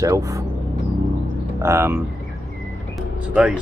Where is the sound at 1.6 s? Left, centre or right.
Centre.